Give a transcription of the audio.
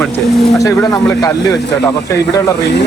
മേടിച്ചത്. പക്ഷെ ഇവിടെ നമ്മൾ കല്ല് വെച്ചിട്ടാ. പക്ഷെ ഇവിടെയുള്ള റിങ്.